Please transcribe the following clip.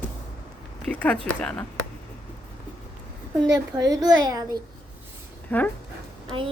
피카츄잖아. 근데 벌도 해야 돼. 별? 아니.